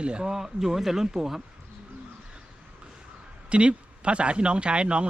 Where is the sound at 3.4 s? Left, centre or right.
Right.